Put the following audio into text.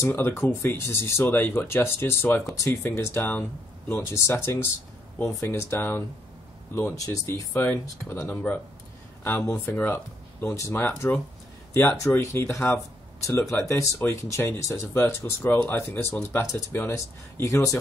Some other cool features you saw there, you've got gestures. So I've got two fingers down, launches settings, one fingers down, launches the phone, just cover that number up, and one finger up, launches my app drawer. The app drawer you can either have to look like this, or you can change it so it's a vertical scroll. I think this one's better, to be honest. You can also